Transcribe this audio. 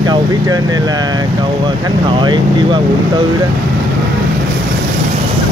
Cầu phía trên này là cầu Khánh Hội đi qua quận 4 đó.